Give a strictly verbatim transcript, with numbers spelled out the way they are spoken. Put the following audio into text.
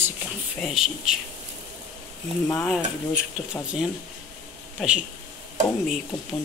Esse café, gente, maravilhoso que eu tô fazendo pra gente comer com pão.